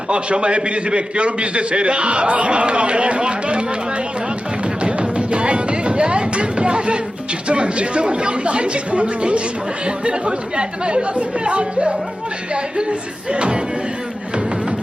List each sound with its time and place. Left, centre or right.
0.1 s a man's voice: right
4.8 s music: right
7.4 s a man's voice: right